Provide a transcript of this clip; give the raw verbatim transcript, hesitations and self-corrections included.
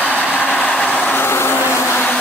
(no speech)